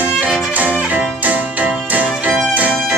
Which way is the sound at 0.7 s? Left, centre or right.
Right.